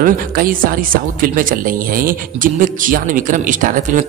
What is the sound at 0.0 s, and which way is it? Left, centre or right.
A man's voice, right.